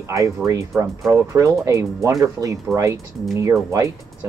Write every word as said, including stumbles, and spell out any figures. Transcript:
Ivory from ProAcryl, a wonderfully bright near white. It's